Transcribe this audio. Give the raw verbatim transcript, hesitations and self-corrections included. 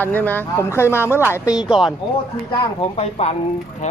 ใช่ไหมผมเคยมาเมื่อหลายปีก่อน โอ้ที่จ้างผมไปปั่นแถ